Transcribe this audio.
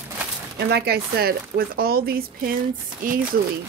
And like I said, with all these pins, easily.